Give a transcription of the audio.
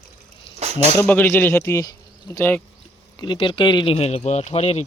Motor બગડી ગયેલી હતી તો રિપેર કરી નહીં હોય, લગભગ અઠવાડિયે.